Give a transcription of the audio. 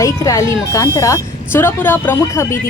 Bike rally ಮುಖಾಂತರ ಸುರಪುರ ಪ್ರಮುಖ ಬೀದಿ.